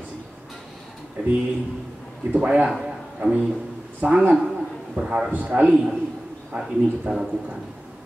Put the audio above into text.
Jadi itu Pak ya, kami sangat berharap sekali hal ini kita lakukan.